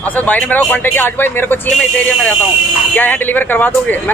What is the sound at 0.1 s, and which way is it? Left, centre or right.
Speech, centre.